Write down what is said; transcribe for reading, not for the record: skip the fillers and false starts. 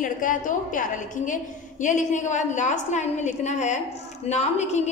लड़का है तो प्यारा लिखेंगे। यह लिखने के बाद लास्ट लाइन में लिखना है, नाम लिखेंगे।